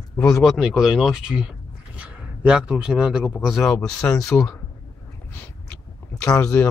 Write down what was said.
W odwrotnej kolejności. Jak to już nie będę tego pokazywał, bez sensu. Każdy na